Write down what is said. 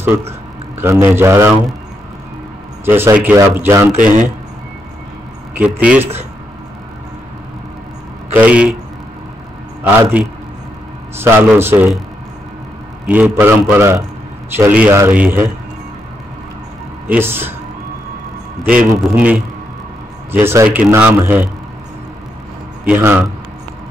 प्रस्तुत करने जा रहा हूँ। जैसा कि आप जानते हैं कि तीर्थ कई आदि सालों से ये परंपरा चली आ रही है। इस देवभूमि जैसा कि नाम है, यहाँ।